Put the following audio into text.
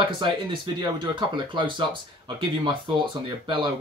Like I say, in this video we'll do a couple of close-ups. I'll give you my thoughts on the Abelo